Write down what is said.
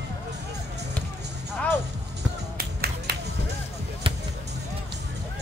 Out.